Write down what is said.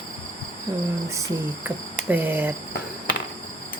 ระหว่าง4กับ8